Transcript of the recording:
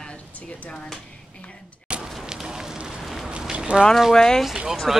To get done. And we're on our way to the